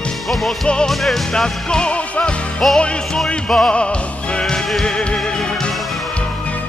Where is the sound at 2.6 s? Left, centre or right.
Centre.